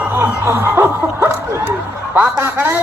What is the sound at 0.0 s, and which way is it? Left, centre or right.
Snicker, right.